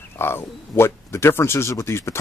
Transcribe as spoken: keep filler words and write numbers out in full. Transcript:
Uh, what the difference is with these batons.